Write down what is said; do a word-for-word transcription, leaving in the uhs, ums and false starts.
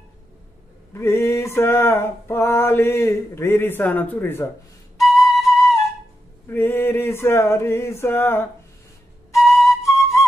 రీసా పాలి రీ రీసా అనొచ్చు, రీసా రీ రీసా రీసా.